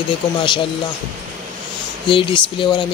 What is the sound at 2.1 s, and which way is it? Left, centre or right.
Speech, left.